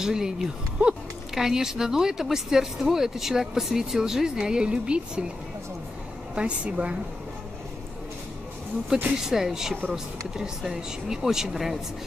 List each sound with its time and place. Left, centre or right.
0.0 s speech: centre
0.8 s speech: right
1.3 s speech: centre
6.3 s a woman's voice: right
8.8 s speech: centre